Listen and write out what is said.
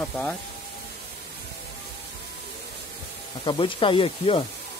Parte. Acabou de cair aqui, ó.